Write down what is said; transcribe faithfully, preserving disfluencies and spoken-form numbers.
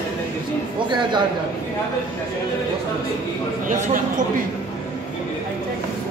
Okay, হ্যাঁ, যান যান। Let's go to forty.